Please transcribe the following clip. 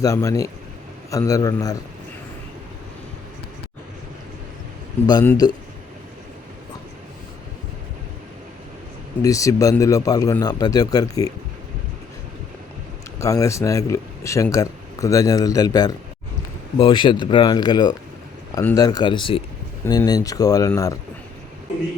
చేద్దామని అందరూ అన్నారు. బంద్, బీసీ బంద్లో పాల్గొన్న ప్రతి ఒక్కరికి కాంగ్రెస్ నాయకులు శంకర్ కృతజ్ఞతలు తెలిపారు. భవిష్యత్ ప్రణాళికలో అందరు కలిసి నిర్ణయించుకోవాలన్నారు.